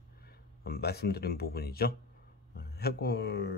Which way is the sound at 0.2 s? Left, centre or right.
Left.